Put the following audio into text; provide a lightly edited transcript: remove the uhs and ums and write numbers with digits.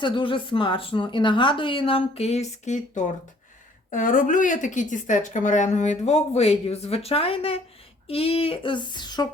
Це дуже смачно і нагадує нам київський торт. Роблю я такі тістечка меренгові двох видів: звичайне і з шоколадом.